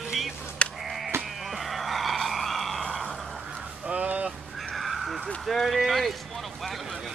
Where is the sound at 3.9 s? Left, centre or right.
Right.